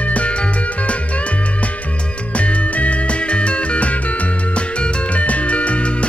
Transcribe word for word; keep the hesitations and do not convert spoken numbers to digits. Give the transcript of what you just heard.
(no speech)